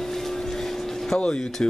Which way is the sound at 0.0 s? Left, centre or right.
Centre.